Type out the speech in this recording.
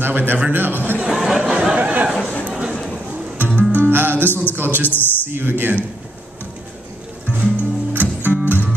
I would never know. This one's called Just to See You Again.